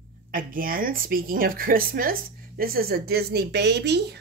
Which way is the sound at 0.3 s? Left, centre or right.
Right.